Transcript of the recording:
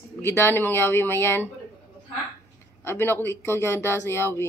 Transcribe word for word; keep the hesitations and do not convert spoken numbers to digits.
Gidani mong yawi mayan. Ha? Abi na ko ikaw gida sa yawi.